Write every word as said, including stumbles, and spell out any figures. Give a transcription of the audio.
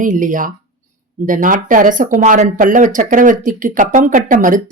இல்லையா? இந்த நாட்டு அரசகுமாரன் பல்லவ சக்கரவர்த்திக்கு கப்பம் கட்ட மறுத்து.